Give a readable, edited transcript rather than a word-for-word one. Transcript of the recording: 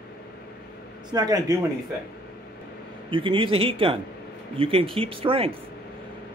It's not going to do anything. You can use a heat gun. You can keep strength.